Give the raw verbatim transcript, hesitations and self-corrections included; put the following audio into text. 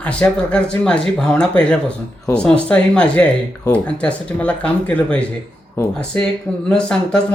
अशा प्रकारची माझी भावना पहिल्यापासून. हो. संस्था ही माझी आहे हो. आणि त्यासाठी मला काम केलं पाहिजे हो. असे एक न सांगताच.